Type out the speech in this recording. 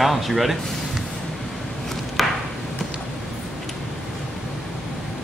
Challenge, you ready?